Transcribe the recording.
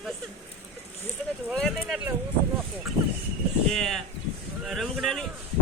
વળે નહીં ને એટલે હું શું ન કહું. એટલે રમકડાની.